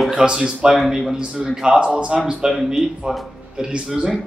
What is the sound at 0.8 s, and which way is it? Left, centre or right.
A man's voice, centre.